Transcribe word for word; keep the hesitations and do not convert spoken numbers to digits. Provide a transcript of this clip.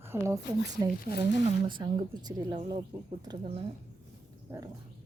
Hello friends, நீங்கள் பாருங்கள், நம்ம சங்கு பூச்செடியில் எவ்வளோ பூ பூத்துருக்குன்னு பாருங்கள்.